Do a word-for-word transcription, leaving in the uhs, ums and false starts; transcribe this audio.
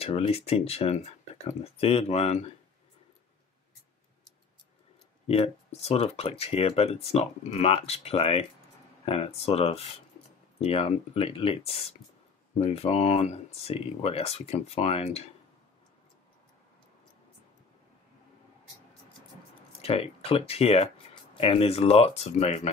To release tension, pick on the third one. Yep, sort of clicked here, but it's not much play, and it's sort of, yeah, let, let's move on and see what else we can find. Okay, clicked here, and there's lots of movement.